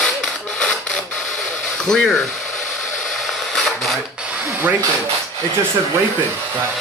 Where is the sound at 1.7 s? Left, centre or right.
Centre.